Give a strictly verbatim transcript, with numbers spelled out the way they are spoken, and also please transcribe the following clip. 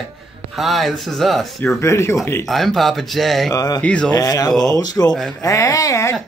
Hi, this is us. You're videoing. I'm Papa J. Uh, He's old school. and I'm old school. And, and.